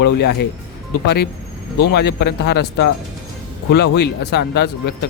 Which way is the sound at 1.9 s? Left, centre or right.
Left.